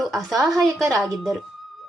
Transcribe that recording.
ಅಸಹಾಯಕರಾಗಿದ್ದರು.